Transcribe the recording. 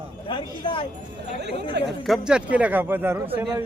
कब्जात केल्या का बाजारून?